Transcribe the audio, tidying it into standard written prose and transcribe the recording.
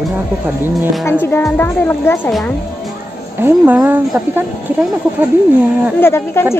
Udah aku kadinya. Kan Cigalontang teh lega sayang. Emang, tapi kan kirain aku kadinya. Enggak, tapi kan.